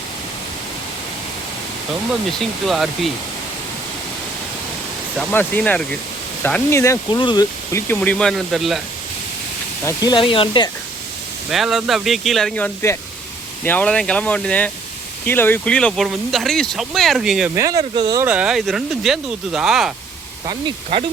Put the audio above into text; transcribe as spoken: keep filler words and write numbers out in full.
ரொம்ப missing to RB. செம்ம சீனாக இருக்குது. தண்ணி தான் குளிருது, குளிக்க முடியுமா என்னன்னு தெரில. நான் கீழே இறங்கி வந்துட்டேன். மேலேருந்து அப்படியே கீழே இறங்கி வந்துட்டேன். நீ அவ்வளோதான், கிளம்ப வேண்டியதேன். கீழே போய் குழியில் போடும். இந்த அருவி செம்மையாக இருக்குங்க. மேலே இருக்கிறதோட இது ரெண்டும் சேர்ந்து ஊற்றுதா தண்ணி கடும்.